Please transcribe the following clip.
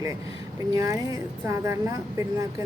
അപ്പം ഞാൻ സാധാരണ പെരുന്നാൾക്ക്.